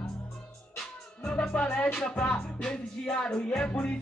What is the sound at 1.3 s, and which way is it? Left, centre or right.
Music, left.